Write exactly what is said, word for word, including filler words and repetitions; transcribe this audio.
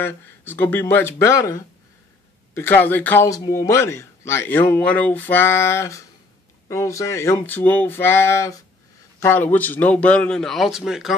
It's gonna be much better because they cost more money. Like M one oh five, you know what I'm saying? M two oh five, probably, which is no better than the Ultimate.